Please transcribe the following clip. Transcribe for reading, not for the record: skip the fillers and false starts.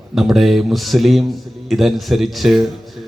നമ്മുടെ മുസ്ലിം ഇതനുസരിച്ച്.